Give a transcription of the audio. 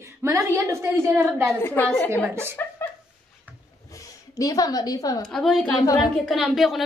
Mana kiyya dhuftee ijaan irra dhaabatti maasitee bari. Dhiifama, dhiifama. Aboo hiikaan biraan kee akkanaan beeku.